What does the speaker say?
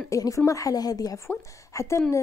يعني في المرحلة هذه عفوا حتى.